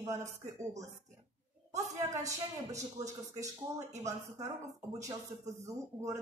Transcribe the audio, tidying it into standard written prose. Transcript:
Ивановской области. После окончания Большеклочковской школы Иван Сухоруков обучался в ФЗУ города.